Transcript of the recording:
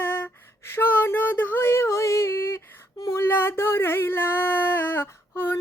সনদ হই হই মুলা দরাইলা।